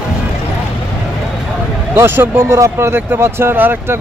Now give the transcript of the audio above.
দর্শক বন্ধুরা, আপনারা দেখতে পাচ্ছেন আরেকটা।